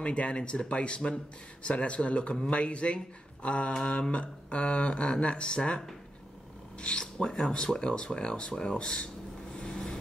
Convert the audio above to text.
Coming down into the basement, so that's going to look amazing. And that's that. What else? What else? What else? What else?